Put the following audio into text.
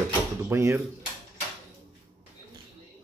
A porta do banheiro.